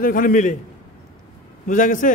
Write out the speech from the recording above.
ওখানে মিলে, বোঝা গেছে?